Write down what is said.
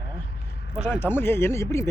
அப்புறம் தமிழ் என்ன எப்படி?